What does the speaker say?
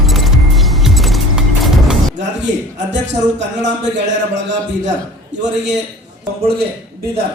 ಗಾದಗಿ, ಅಧ್ಯಕ್ಷರು, ಕನ್ನಡಾಂಬೆ ಗೆಳೆಯರ ಬಳಗ, ಬೀದರ್. ಇವರಿಗೆ ಬಂಬುಳ್ಗೆ, ಬೀದರ್.